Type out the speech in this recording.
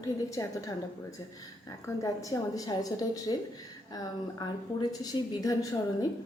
উঠে দেখছি এত ঠান্ডা পড়েছে। এখন যাচ্ছি, আমাদের 6:30টায় ট্রেন, আর পড়েছে সেই বিধান সরণি।